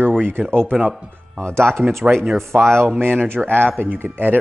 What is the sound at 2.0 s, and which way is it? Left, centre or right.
Speech, centre.